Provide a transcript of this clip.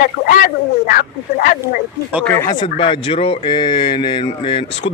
Laakiin aad u weynaa, afkiisana aad u. Okay, xasad baa jiro isku.